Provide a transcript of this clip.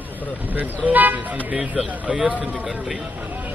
Petrol and diesel highest in the country.